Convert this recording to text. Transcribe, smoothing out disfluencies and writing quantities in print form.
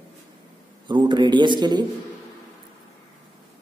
Root radius के लिए।